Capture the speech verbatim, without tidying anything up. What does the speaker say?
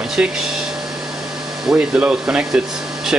Six with the load connected.